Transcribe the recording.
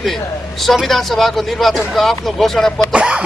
संविधान सभाको निर्वाचनको आफ्नो घोषणा पत्र।